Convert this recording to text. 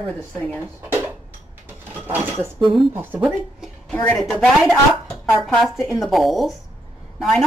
Whatever this thing is. Pasta spoon, pasta whipping. And we're going to divide up our pasta in the bowls. Now I know